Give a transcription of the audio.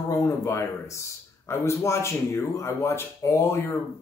Coronavirus. I was watching you. I watch all your